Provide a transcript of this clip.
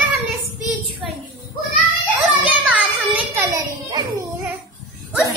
हमने स्पीच करनी है, उसके बाद हमने कलरिंग करनी है।